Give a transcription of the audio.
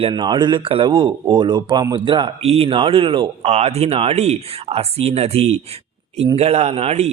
నాడులు కలవు ఓ లోపాముద్ర. ఈ నాడులలో ఆది నాడి అసీనది, ఇంగళానాడి.